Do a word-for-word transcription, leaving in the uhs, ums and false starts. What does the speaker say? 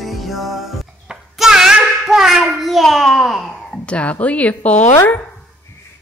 W. W for?